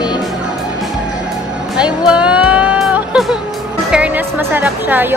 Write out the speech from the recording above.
Ay, wow! In fairness, masarap siya.